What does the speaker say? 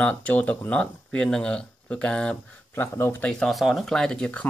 ត់ចូលទៅកំណត់វានឹងធ្វើការផ្លាស់ប្ដូរផ្ទៃសសហ្នឹងក្លាយទៅជាខ្មៅ។